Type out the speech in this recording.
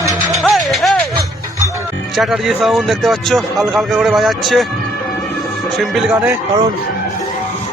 Chatterjee sound দেখতে পাচ্ছ, হালকা হালকা করে বাজাচ্ছে সিম্পল গানে, কারণ।